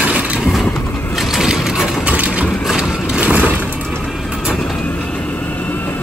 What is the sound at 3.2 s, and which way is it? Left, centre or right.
Music, right.